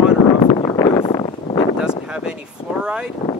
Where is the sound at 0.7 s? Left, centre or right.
Left.